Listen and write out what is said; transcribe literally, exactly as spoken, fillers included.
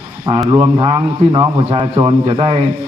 รวมทั้งพี่น้องประชาชนจะได้